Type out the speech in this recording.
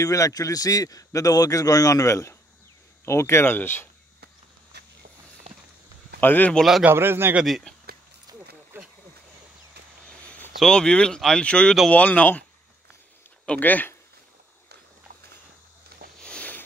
You will actually see that the work is going on well. Okay, Rajesh. Rajesh बोला, घाबरायचं नाही कधी. So I'll show you the wall now. Okay.